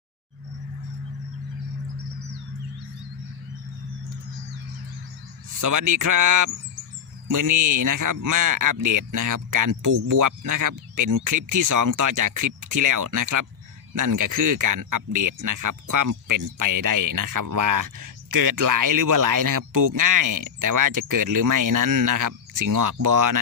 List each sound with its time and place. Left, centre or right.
5.5 s speech: right